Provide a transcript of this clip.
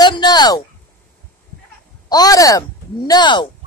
No. Autumn, no.